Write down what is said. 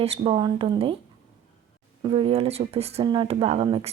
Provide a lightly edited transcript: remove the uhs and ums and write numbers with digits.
Taste బాగుంటుంది. వీడియోలో చూపిస్తున్నట్టు బాగా మిక్స్.